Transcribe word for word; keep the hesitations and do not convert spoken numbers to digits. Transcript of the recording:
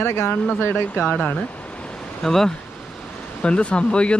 നേരെ കാണുന്ന സൈഡൊക്കെ കാടാണ്. അപ്പോൾ എന്ത് സംഭവിക്കും?